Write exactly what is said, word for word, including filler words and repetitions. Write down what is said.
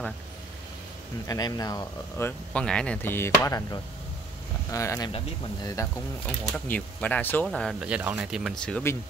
Bạn. Ừ, anh em nào ở Quảng Ngãi này thì quá rành rồi. À, anh em đã biết mình thì ta cũng ủng hộ rất nhiều, và đa số là giai đoạn này thì mình sửa pin.